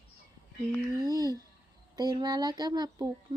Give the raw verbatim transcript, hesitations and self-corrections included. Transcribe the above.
นี่ตื่นมาแล้วก็มาปลุก